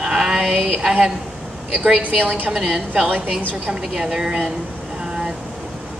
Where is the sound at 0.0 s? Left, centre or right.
Centre.